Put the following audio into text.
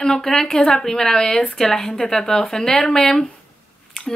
No crean que es la primera vez que la gente trata de ofenderme.